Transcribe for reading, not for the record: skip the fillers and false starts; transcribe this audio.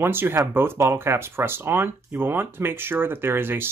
Once you have both bottle caps pressed on, you will want to make sure that there is a